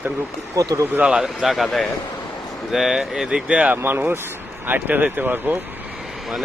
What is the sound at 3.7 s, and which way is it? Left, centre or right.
Speech, right.